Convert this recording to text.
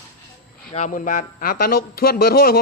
90,000 บาท ตานกทวนเบอร์โทรให้ผม